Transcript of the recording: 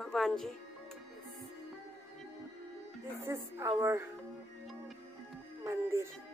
Bhagwan ji. This is our mandir.